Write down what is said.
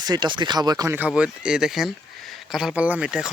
এটা আজকে খাবো, এখনই খাবো। এই দেখেন কাঁঠাল পারলাম, এটা এখন।